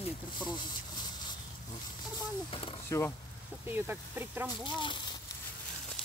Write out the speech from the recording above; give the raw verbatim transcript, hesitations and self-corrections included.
Метров розочка. Нормально. Все. Ты ее так притрамбовал.